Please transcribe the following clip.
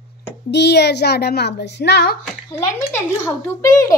These are the marbles. Now let me tell you how to build it.